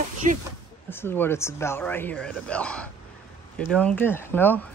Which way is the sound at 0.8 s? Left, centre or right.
Centre.